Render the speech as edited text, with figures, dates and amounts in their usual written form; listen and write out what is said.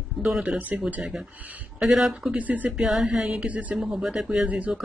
दोनों तरफ से हो जाएगा। अगर आपको किसी से प्यार है या किसी से मोहब्बत है, कोई अजीज़ो।